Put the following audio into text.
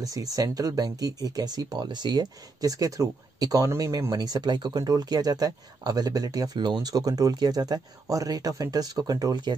Central bank की एक ऐसी पॉलिसी है जिसके थ्रू इकोनॉमी में मनी सप्लाई को कंट्रोल किया जाता है, availability of loans को कंट्रोल किया जाता है और rate of interest को कंट्रोल किया।